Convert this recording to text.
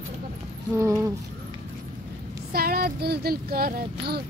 सारा दिल दिल कर।